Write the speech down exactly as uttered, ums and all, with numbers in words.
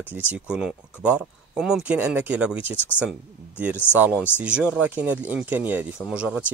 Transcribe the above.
اللي تيكونوا كبار. وممكن انك الا بغيتي تقسم دير salon séjour، راه كاين هاد الإمكانية هادي، فمجرد.